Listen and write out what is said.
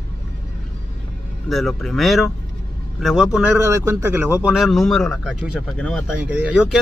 De lo primero. Les voy a poner, de cuenta que les voy a poner número a la cachucha para que no batallen, que diga, yo quiero.